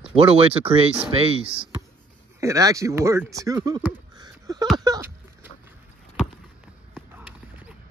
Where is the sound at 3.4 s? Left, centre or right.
Centre.